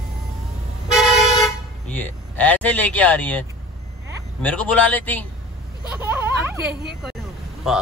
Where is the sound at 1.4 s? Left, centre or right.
Centre.